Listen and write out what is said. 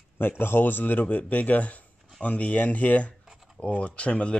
Make the holes a little bit bigger on the end here, or trim a little.